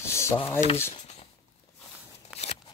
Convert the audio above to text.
Size.